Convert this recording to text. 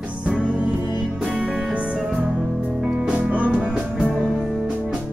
Sing me a song about.